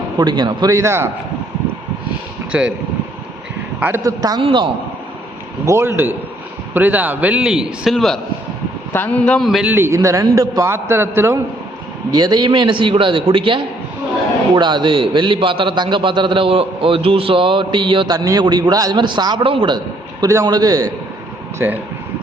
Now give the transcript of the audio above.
குடிக்கணும். புரியுதா? சரி. அடுத்து தங்கம், கோல்டு, புரியுதா? வெள்ளி, சில்வர். தங்கம் வெள்ளி இந்த ரெண்டு பாத்திரத்திலும் எதையுமே என்ன செய்யக்கூடாது? குடிக்க கூடாது. வெள்ளி பாத்திரம் தங்க பாத்திரத்தில் ஜூஸோ டீயோ தண்ணியோ குடிக்கக்கூடாது. அது மாதிரி சாப்பிடவும் கூடாது. புரியுதா உங்களுக்கு? சரி.